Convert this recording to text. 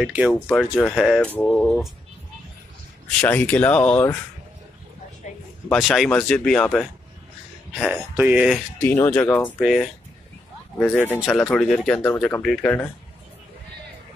के ऊपर जो है वो शाही किला और बादशाही मस्जिद भी यहाँ पे है। तो ये तीनों जगहों पे विज़िट इंशाल्लाह थोड़ी देर के अंदर मुझे कंप्लीट करना है।